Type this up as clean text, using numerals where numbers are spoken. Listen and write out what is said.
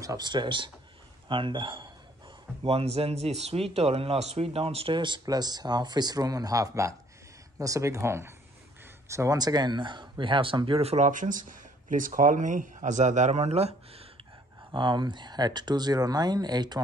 Upstairs, and one Zenzi suite or in-law suite downstairs, plus office room and half bath. That's a big home. So once again, we have some beautiful options. Please call me, Azad Aramandla, at 209-819.